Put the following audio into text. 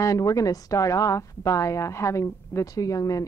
And we're going to start off by having the two young men